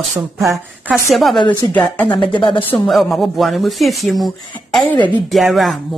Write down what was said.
Sompa kaseɛbɔ a bɛbɛto dwa ɛna mɛde ba bɛso mu ɛwɔ maboboa no mo fiefie mu ɛne baabi biara a mo.